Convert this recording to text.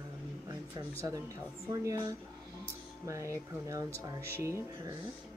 I'm from Southern California. My pronouns are she and her.